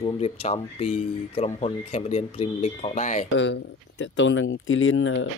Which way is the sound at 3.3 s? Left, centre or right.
Left.